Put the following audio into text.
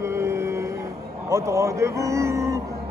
Entendez-vous?